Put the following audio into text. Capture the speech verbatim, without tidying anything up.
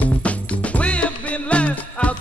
We have been left out.